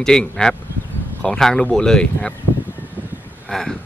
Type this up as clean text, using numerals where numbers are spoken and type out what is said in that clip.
ริงๆนะครับ ของทางโนบุเลยนะครับ